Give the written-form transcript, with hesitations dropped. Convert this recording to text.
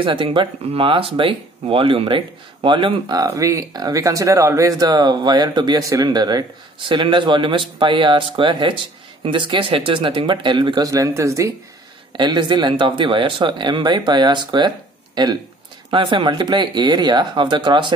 Is nothing but mass by volume, right? Volume, we consider always the wire to be a cylinder, right? Cylinder's volume is pi r square h. In this case, h is nothing but L, because L is the length of the wire. So m by pi r square L. Now if I multiply area of the cross